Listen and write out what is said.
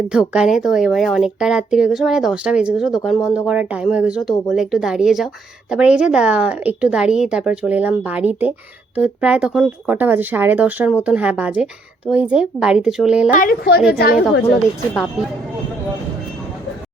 দোকানে। তো এবারে অনেকটা রাত্রি হয়ে গেছিলো, মানে 10টা বেজে গেছিলো, দোকান বন্ধ করার টাইম হয়ে গেছিলো। তো ও বলে একটু দাঁড়িয়ে যাও। তারপরে এই যে একটু দাঁড়িয়ে তারপর চলে এলাম বাড়িতে। তো প্রায় তখন কটা বাজে, 10:30টার মতন হ্যাঁ বাজে। তো এই যে বাড়িতে চলে এলাম। আর এখানে তখনও দেখছি বাপি।